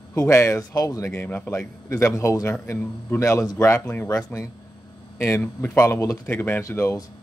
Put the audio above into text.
Who has holes in the game. And I feel like there's definitely holes in Bruna Ellen's grappling, wrestling, and Macfarlane will look to take advantage of those.